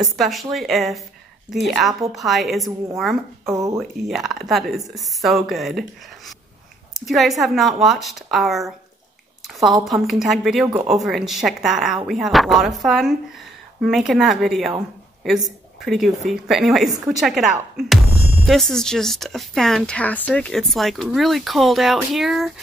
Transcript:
Especially if the apple pie is warm. Oh yeah, that is so good. If you guys have not watched our fall pumpkin tag video, go over and check that out. We had a lot of fun making that video. It was pretty goofy, but anyways, go check it out. This is just fantastic. It's like really cold out here.